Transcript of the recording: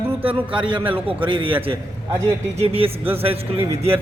જાગૃતતાનું કાર્ય અમે લોકો કરી રહ્યા છે. આજે ટીજેબીએસ ગર્લ્સ હાઈસ્કૂલની વિદ્યાર્થી.